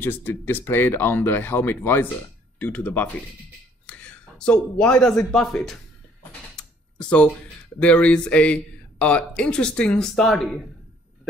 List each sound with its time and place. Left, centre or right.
0.0 s speech: left; by 5.8 s centre
6.5 s a sound: centre
7.8 s speech: centre